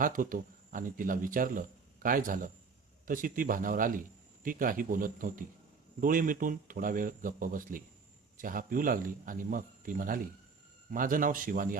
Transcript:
पाहत होतो आणि तिला विचारलं, काय झालं? तशी ती भानावर आली. ती काही बोलत नव्हती. डोळे मिटून थोडा वेळ गप्प बसली. चहा पिऊ लागली आणि मग ती म्हणाली, माझं नाव शिवानी.